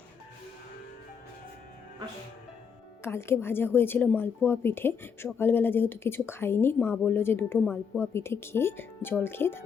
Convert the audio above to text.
কালকে ভাজা হয়েছিল মালপোয়া পিঠে। সকালবেলা যেহেতু কিছু খাইনি, মা বললো যে দুটো মালপোয়া পিঠে খেয়ে জল খেয়ে।